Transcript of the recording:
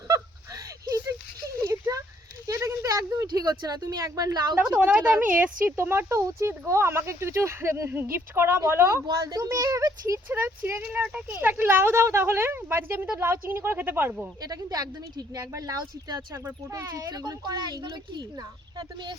এটা কি? এটা এটা কিন্তু একদমই ঠিক হচ্ছে না। তুমি একবার লাউ ছিঁড়তে দেখো, তোমাদের বাড়িতে আমি এসেছি, তোমার তো উচিত গো আমাকে একটু কিছু গিফট করা, বলো। বল দেখি। তুমি এভাবে ছিঁড়ছো, ছিঁড়ে নিলে ওটাকে। তা একটা লাউ দাও তাহলে, বাড়িতে আমি তো লাউ চিংড়ি করে খেতে পারবো। এটা কিন্তু একদমই ঠিক না। একবার লাউ ছিঁড়তে যাচ্ছ, একবার পটল ছিঁড়ছো, এগুলো কি? এগুলো কি? না। হ্যাঁ, তুমি।